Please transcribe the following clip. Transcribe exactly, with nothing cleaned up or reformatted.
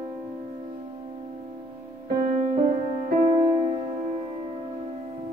(no speech)